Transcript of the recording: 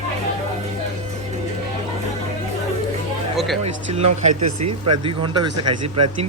Okay, still now খাইতেছি, প্রায় 2 ঘন্টা হয়েছে খাইছি, প্রায় 3।